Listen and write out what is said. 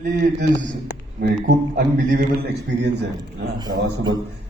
It is म्हणजे खूप unbelievable experience आहे प्रभासोबत.